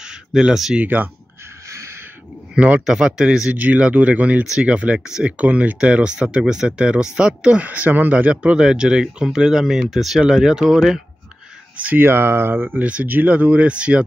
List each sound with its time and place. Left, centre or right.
0.0 s a sound: centre
0.7 s speech: right
1.7 s a sound: right
2.5 s a man's voice: right
2.9 s speech: centre
3.5 s speech: right
4.9 s speech: centre
5.4 s speech: right
7.6 s speech: right; by 11.0 s centre
11.7 s speech: right
12.0 s speech: right
12.8 s speech: right